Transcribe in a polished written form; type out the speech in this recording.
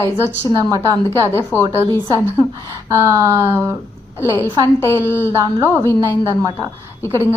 Praise వచ్చిందనమాట, అందుకే అదే ఫోటో తీసాను. ఎలిఫెంట్ టైల్ దానిలో విన్ అయిందనమాట. ఇక్కడ ఇంకా.